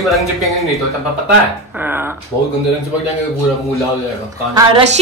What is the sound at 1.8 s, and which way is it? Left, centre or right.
Speech, centre.